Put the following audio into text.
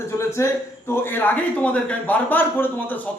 চলেছে। তো এর আগেই তোমাদেরকে আমি বারবার করে তোমাদের।